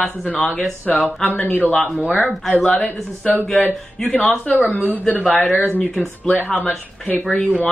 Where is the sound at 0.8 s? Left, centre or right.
Left.